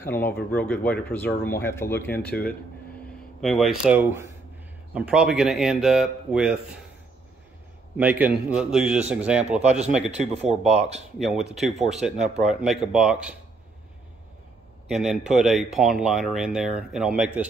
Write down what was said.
I don't know if a real good way to preserve them. We'll have to look into it. But anyway, so I'm probably going to end up with making, let's use this example. If I just make a 2x4 box, you know, with the 2x4 sitting upright, make a box and then put a pond liner in there, and I'll make this